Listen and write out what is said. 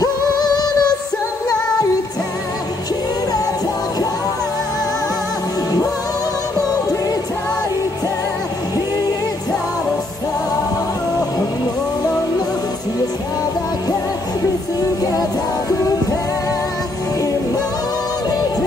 離さないって決めたから守りたいって言ったのさ。本物の強さだけ見つけたくて今。